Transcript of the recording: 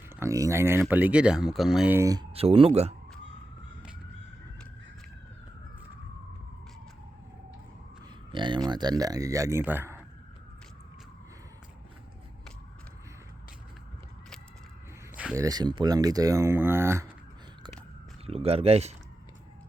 Ang ingay-ingay ng paligid ah. Mukhang may sunog ah. Yan yung mga tanda, nagja-jogging pa. Very simple lang dito yung mga lugar, guys.